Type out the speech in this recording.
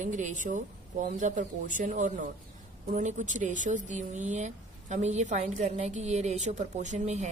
Ratio forms a proportion or not. उन्होंने कुछ ratios दी हुई हैं, हमें ये फाइंड करना है कि ये रेशियो प्रपोर्शन में है।